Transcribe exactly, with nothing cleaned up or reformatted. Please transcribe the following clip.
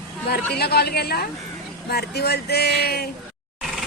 भारतीला call केला, भारती बोलते.